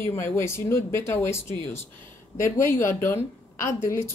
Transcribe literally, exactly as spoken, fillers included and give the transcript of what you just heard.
You my ways, you know better ways to use. Then when you are done, add the little.